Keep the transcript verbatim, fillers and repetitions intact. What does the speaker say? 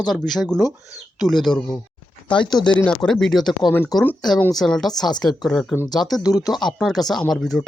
মজার বিষয়গুলো তুলে ধরব। তাই তো দেরি না করে ভিডিওতে কমেন্ট করুন এবং চ্যানেলটা সাবস্ক্রাইব করে রাখুন, যাতে দ্রুত আপনার কাছে আমার ভিডিওটা।